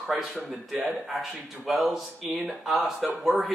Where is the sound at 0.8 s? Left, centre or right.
Centre.